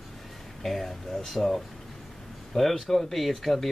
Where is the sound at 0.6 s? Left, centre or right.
Centre.